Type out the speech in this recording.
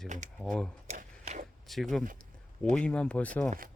지금. 지금 오이만 벌써.